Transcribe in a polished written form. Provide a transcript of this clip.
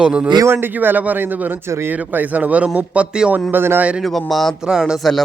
തോന്നുന്നത്. ഈ വണ്ടിക്ക് വില പറയുന്നത് വെറും ചെറിയൊരു പ്രൈസാണ്. വെറും 39,000 രൂപ മാത്രമാണ് സെല്ലർ.